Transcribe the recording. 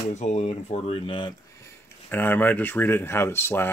Totally looking forward to reading that. And I might just read it and have it